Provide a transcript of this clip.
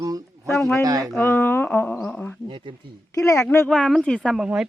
ซ้ำหอย อ๋อ อ๋อ อ๋อ อ๋อ ใหญ่เต็มที่ ที่แรกนึกว่ามันสิส่ำบักหอย